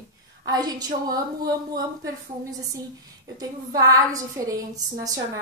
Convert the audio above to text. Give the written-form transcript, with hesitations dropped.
Ai, gente, eu amo, amo, amo perfumes, assim. Eu tenho vários diferentes, nacionais.